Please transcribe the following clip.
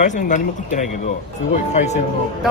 海鮮何も食ってないけど、すごい海鮮の。